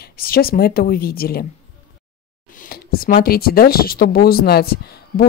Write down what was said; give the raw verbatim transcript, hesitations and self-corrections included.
Сейчас мы это увидели. Смотрите дальше, чтобы узнать,